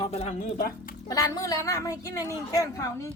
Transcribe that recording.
ไปล้างมือปะ ไปล้างมือแล้วนะมาให้กินในนี่แกงเขานี่